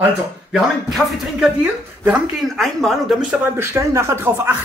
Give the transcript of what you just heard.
Also, wir haben einen Kaffeetrinker-Deal. Wir haben den einmal und da müsst ihr beim Bestellen nachher drauf achten.